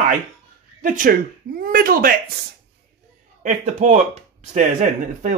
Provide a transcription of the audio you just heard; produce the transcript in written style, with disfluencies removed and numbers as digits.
The two middle bits. If the pork stays in, it feels.